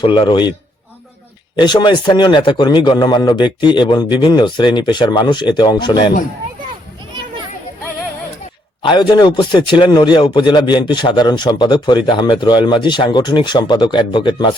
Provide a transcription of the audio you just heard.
রোহিত। এ সময় স্থানীয় নেতাকর্মী, গণ্যমান্য ব্যক্তি এবং বিভিন্ন শ্রেণী পেশার মানুষ এতে অংশ নেন। আয়োজনে উপস্থিত ছিলেন নড়িয়া উপজেলা বিএনপি সাধারণ সম্পাদক ফরিদ আহমেদ রয়্যাল মাঝি, সাংগঠনিক সম্পাদক অ্যাডভোকেট।